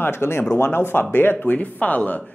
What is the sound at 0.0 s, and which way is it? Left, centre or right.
Speech, left.